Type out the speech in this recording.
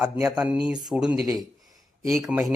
अज्ञातांनी सोडून दिले. एक महिन्या.